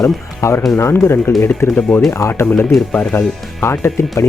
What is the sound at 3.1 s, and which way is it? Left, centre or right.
Speech, left.